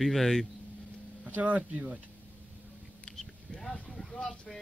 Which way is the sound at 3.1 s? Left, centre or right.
Centre.